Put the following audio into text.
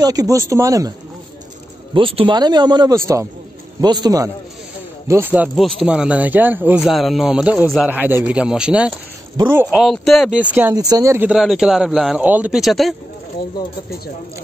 Yoki Bo'z tumanimi? Bo'z tumanimi yo mana Bo'ston? Bo'z tumani. Do'stlar, Bo'z tumanidan ekan, o'zlari nomida, o'zlari haydab yurgan mashina. 1.6 bez konditsioner gidravlikalari bilan. Oldi pechati? Oldi orqa pechat.